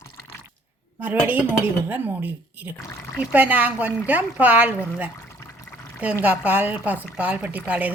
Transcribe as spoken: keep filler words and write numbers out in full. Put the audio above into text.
மறுபடியும் மூடி விடுறேன். மூடி இருக்கு. இப்போ நான் கொஞ்சம் பால் விடுறேன். தேங்காய் பால், பசுப்பால், பெட்டிப்பால் எது.